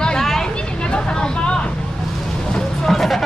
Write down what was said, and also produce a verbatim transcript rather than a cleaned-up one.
来，你现在讲十五包啊？